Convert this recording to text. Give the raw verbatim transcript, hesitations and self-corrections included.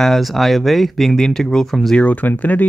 As I of a being the integral from zero to infinity.